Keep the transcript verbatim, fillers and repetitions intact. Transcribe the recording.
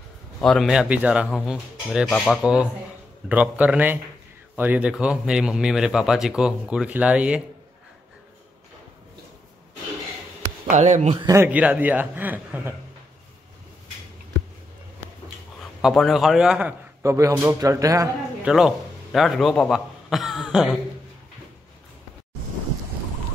और मैं अभी जा रहा हूँ मेरे पापा को ड्रॉप करने। और ये देखो मेरी मम्मी मेरे पापा जी को गुड़ खिला रही है। अरे गिरा दिया। पापा ने खा लिया है तो अभी हम लोग चलते हैं। चलो let's go पापा।